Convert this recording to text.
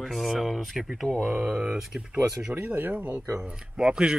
Ce qui est plutôt assez joli d'ailleurs. Donc. Bon après, je